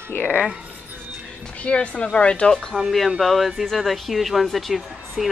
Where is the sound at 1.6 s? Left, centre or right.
Left.